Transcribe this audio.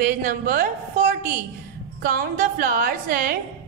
Page number 40. Count the flowers and